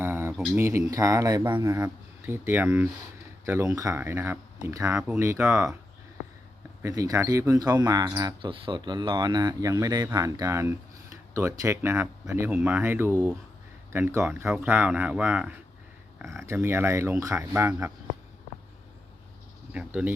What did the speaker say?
ผมมีสินค้าอะไรบ้างนะครับ ที่เตรียม จะลงขายนะครับ สินค้าพวกนี้ก็ เป็นสินค้าที่เพิ่งเข้ามาครับ สดๆร้อนๆนะฮะยังไม่ได้ผ่านการ ตรวจเช็คนะครับ อันนี้ผมมาให้ดู กันก่อนคร่าวๆนะฮะว่า จะมีอะไรลงขายบ้างครับ ครับ ตัวนี้